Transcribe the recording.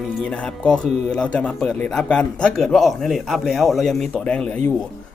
นี้นะครับ ก็คือเราจะมาเปิด rate up กัน ถ้าเกิดว่าออกใน rate up แล้วเรายังมีตั๋วแดงเหลืออยู่